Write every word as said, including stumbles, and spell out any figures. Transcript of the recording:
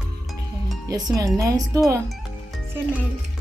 Okay. You smell nice though. Smell.